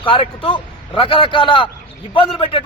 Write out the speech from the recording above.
కారెక్కుతూ రకరకాల ఇబ్బందులు పెట్టే.